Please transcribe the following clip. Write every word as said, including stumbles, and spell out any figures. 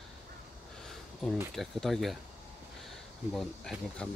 오늘 깨끗하게 한번 해볼까 합니다.